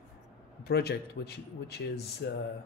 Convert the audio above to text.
project, which is